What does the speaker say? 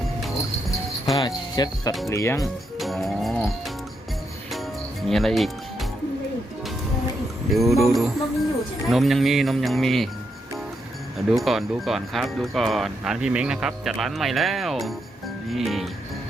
ผ้าเช็ดสัตว์เลี้ยง อ๋อ มีอะไรอีก มีอะไรอีกมีอะไรอีก ดูดูดู นมยังอยู่ใช่ไหม นมยังมี นมยังมี ดูก่อนดูก่อนครับ ดูก่อนร้านพี่เม้งนะครับ จัดร้านใหม่แล้ว นี่